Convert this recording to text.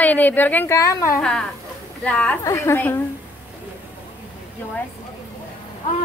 Y peor que en cámara. La Astrid me... Yo voy a decir.